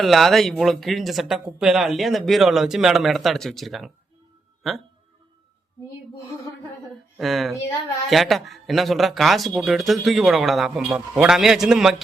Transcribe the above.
இல்லாத இவ்வளோ கிழிஞ்ச சட்டை குப்பையெல்லாம் அள்ளி அந்த பீரோவில் வச்சு மேடம் இடத்த அடைச்சி வச்சிருக்காங்க. ஆ? நீ கேட்டா என்ன சொல்றா? காசு போட்டு எடுத்தது தூக்கி போடக்கூடாது. அப்போ போடாமே வச்சிருந்து மக்கி.